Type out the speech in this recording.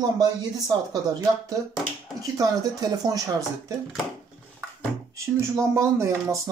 Lambayı 7 saat kadar yaktı. 2 tane de telefon şarj etti. Şimdi şu lambanın da yanmasını